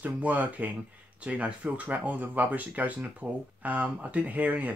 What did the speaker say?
Working to, you know, filter out all the rubbish that goes in the pool. I didn't hear any of